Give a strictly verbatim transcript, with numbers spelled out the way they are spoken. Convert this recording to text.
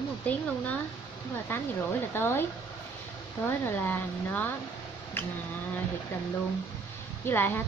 Một tiếng luôn đó, tức là tám giờ rưỡi là tới. Tới rồi làm đó, à, thiệt tình luôn. Với lại ha.